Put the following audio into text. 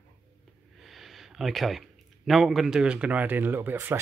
Okay, now what I'm going to do is I'm going to add in a little bit of flash.